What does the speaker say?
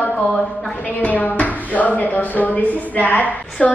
Ko, nakita niyo na yung loob nito. So, this is that. So,